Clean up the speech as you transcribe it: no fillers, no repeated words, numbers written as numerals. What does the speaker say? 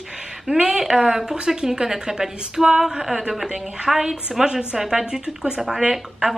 Mais pour ceux qui ne connaîtraient pas l'histoire de Wuthering Heights, moi je ne savais pas du tout de quoi ça parlait avant.